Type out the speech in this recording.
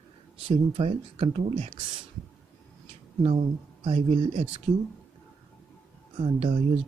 Saving file, Control X. Now I will execute the